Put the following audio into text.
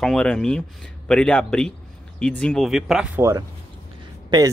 Um araminho para ele abrir e desenvolver para fora.